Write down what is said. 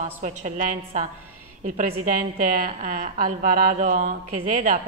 A Sua Eccellenza il Presidente Alvarado Quesada.